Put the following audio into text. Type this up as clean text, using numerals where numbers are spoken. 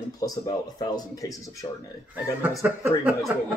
Plus about 1,000 cases of Chardonnay. Like, I mean, that's pretty much what we